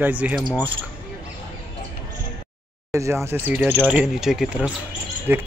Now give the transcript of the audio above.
Guys ये है mask, जहाँ से सीढ़ियाँ जा रही है नीचे की तरफ। देखते।